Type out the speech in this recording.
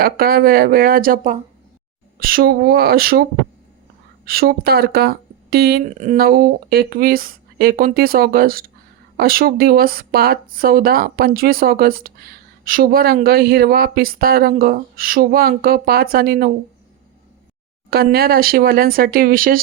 11 वेळा जपा. शुभ व अशुभ. शुभ तारखा 3, 9, 21, 29 ऑगस्ट. अशुभ दिवस 5, 14, 25 ऑगस्ट. शुभ रंग हिरवा, पिस्ता रंग. शुभ अंक 5 आणि 9. कन्या राशीवाल्यांसाठी विशेष.